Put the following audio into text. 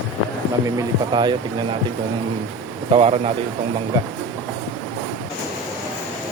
Mamimili pa tayo, tignan natin kung tawaran natin itong mangga.